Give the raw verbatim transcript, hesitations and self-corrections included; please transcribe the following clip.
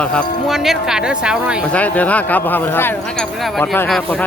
ครับ มวนเน็ตขาดเด้อสาวน้อย ไปใช้เดินทางกลับบ่ครับครับ ได้ครับ ปลอดภัยครับปลอดภัย.